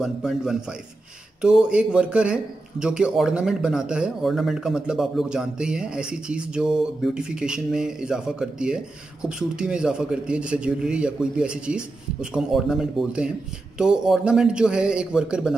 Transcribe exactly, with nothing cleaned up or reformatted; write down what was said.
One point one five. तो एक worker है जो कि ऑर्नामेंट बनाता है। ऑर्नामेंट का मतलब आप लोग जानते ही हैं, ऐसी चीज़ जो ब्यूटिफिकेशन में इजाफ़ा करती है, खूबसूरती में इजाफ़ा करती है, जैसे ज्वेलरी या कोई भी ऐसी चीज़, उसको हम ऑर्नामेंट बोलते हैं। तो ऑर्नामेंट जो है एक वर्कर बना।